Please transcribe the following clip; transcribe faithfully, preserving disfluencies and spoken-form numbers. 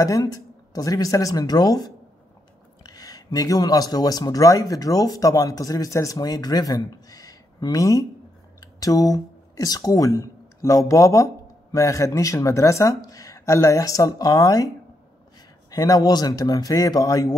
Hadn't التصريف الثالث من drove نجيبه من أصله، هو اسمه drive، drove، طبعا التصريف الثالث اسمه إيه؟ Driven me to school. لو بابا ما أخدنيش المدرسة قال اللي هيحصل؟ I هنا wasn't منفية، يبقى I.